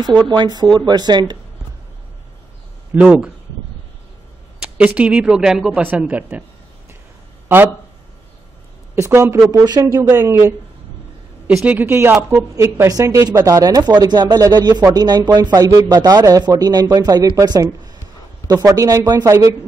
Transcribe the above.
64.4% लोग इस TV programme को पसंद करते हैं। अब इसको हम प्रोपोर्शन क्यों कहेंगे? इसलिए क्योंकि ये आपको एक परसेंटेज बता रहा है ना। फॉर एग्जांपल अगर ये 49.58 बता रहा है, 49.58%, तो 49.58।